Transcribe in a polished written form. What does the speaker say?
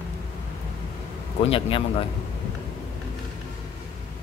Của Nhật nha mọi người.